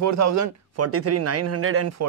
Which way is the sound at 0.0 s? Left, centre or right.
Right.